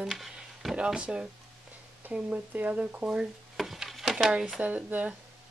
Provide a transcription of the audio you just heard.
It also came with the other cord. I think I already said it, the